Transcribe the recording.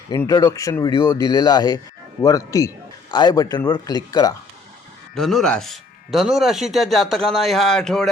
Introduction video दिलेला आहे. वरती आय बटनवर क्लिक करा. धनुरास. धनुराशीच्या जातकांना ह्या आठवड्यात.